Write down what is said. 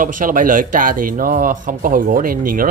67L Extra thì nó không có hồi gỗ nên nhìn nó.